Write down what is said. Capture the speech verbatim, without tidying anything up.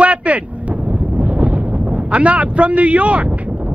Weapon! I'm not I'm from New York.